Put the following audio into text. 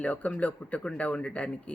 లోకంలో పుట్టకుండా ఉండటానికి.